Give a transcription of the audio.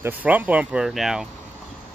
The front bumper now.